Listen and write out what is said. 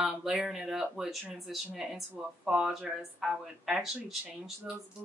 Layering it up would transition it into a fall dress. I would actually change those.